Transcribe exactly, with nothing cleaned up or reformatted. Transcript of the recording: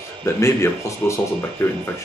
That may be a possible source of bacterial infection.